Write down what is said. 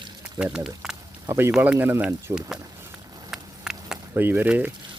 വരുന്നത്. അപ്പോൾ ഇവളങ്ങനെ നനച്ചു കൊടുക്കണം. അപ്പോൾ ഇവർ